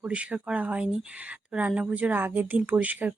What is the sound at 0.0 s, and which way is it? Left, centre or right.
Speech, right.